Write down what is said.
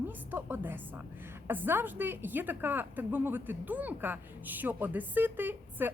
Місто Одеса. Завжди є така, так би мовити, думка, що одесити – це